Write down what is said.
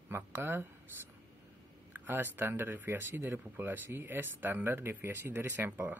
Maka A standar deviasi dari populasi, S standar deviasi dari sampel.